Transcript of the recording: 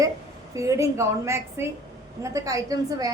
Feeding gown maxi, ഇങ്ങനത്തെ items.